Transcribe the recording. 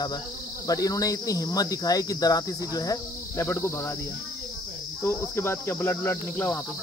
ज़्यादा, बट इन्होंने इतनी हिम्मत दिखाई कि दराती से जो है लेपर्ड को भगा दिया। तो उसके बाद क्या ब्लड व्लड निकला वहाँ पे?